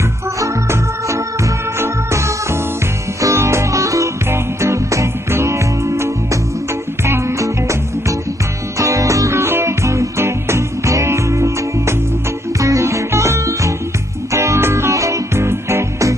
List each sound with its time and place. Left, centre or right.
0.4 s organ: right
1.8 s music: right
7.1 s music: right
8.7 s music: right